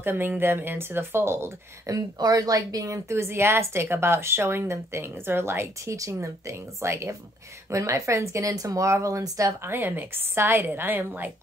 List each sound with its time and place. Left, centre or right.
0.0 s a woman's voice: right
1.9 s speech: right
9.6 s a woman's voice: right